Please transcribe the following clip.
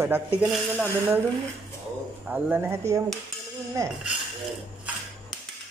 වැඩක් ටිකනේ ඒගොල්ලෝ අඳුන්වලා දුන්නේ. අල්ලන හැටි එහෙම මොකුත් කියලා දුන්නේ නෑ.